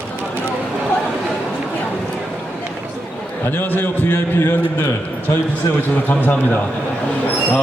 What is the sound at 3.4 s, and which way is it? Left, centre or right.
Speech, left.